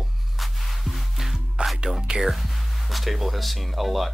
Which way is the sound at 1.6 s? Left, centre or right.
Right.